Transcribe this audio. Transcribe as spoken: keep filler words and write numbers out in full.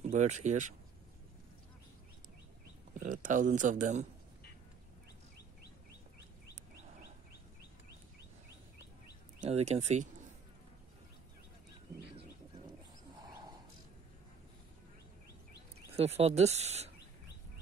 Birds here. There are thousands of them, as you can see. So for this